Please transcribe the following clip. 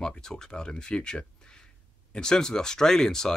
Might be talked about in the future. In terms of the Australian side,